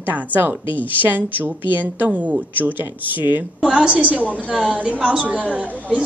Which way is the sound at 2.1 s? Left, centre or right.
Right.